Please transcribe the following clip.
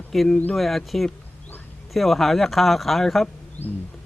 กินด้วยอาชีพ เที่ยวหายาคาขายครับ